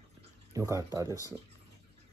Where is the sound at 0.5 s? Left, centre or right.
Centre.